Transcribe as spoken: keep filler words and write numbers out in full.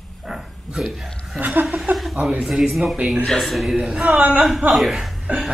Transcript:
Ah, good. Obviously there is no pain, just a little. No, no, no. Here.